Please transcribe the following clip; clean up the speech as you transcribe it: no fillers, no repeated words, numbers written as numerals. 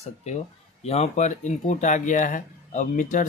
सकते हो। यहाँ पर इनपुट आ गया है। अब मीटर।